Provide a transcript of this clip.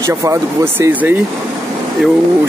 Tinha falado com vocês aí, eu